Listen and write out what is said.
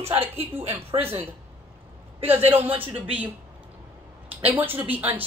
Try to keep you imprisoned because they don't want you to be, they want you to be unchained.